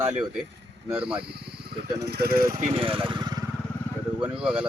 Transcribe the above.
आले होते नर मादी, त्याच्यानंतर तीन यायला लागले. तर वन विभागाला.